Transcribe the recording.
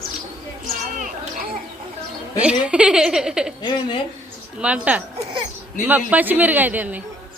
ఏమైంది? మంట. పచ్చిమిరకాయ తిన్ని.